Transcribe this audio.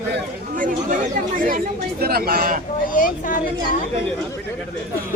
ఇస్తారమ్మా.